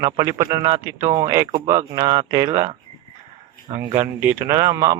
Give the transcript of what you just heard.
Napalipad na natin itong eco bag na tela. Hanggang dito na lang, mga.